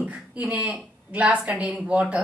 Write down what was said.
In a glass containing water.